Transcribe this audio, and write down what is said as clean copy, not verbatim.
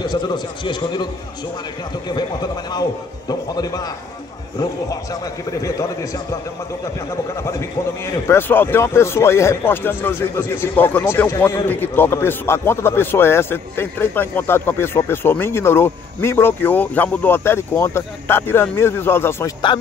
Tudo certinho, escondido. Soares Neto que vem montando o animal. Dom Ronald Bar. Grupo Rosal, equipe de Vitória de Centro, até uma dúvida pernambucana para vir condomínio. Pessoal, tem uma pessoa aí repostando meus vídeos no TikTok. Eu não tenho conta no TikTok. A conta da pessoa é essa. Tentei entrar em contato com a pessoa, a pessoa me ignorou, me bloqueou, já mudou até de conta, tá tirando minhas visualizações, tá